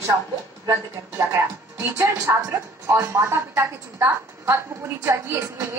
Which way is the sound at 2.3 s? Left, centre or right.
Right.